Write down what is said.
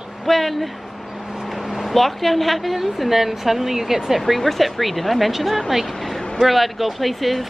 When lockdown happens and then suddenly you get set free. We're set free. Did I mention that? Like, we're allowed to go places.